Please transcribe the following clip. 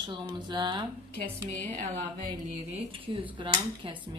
Qaşığımıza kəsmiyi əlavə eləyirik. 200 qram kəsmik.